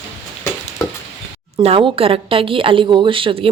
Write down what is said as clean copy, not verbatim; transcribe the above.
ನಾವು ಕರೆಕ್ಟಾಗಿ ಅಲ್ಲಿಗೆ ಹೋಗೋಷ್ಟೊತ್ತಿಗೆ.